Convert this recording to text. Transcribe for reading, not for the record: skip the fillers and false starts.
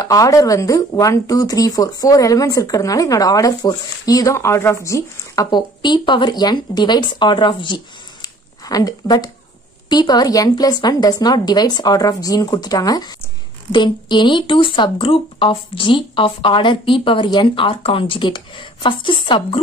Order வந்து 1 2 3 4, 4 elements இருக்கிறதுனால என்னோட order 4. இதுதான் order of G. அப்போ p power n divides order of G and but p power n plus 1 does not divides order of G ன்னு கொடுத்துட்டாங்க. Then any two subgroup of G of order p power n are conjugate. First subgroup.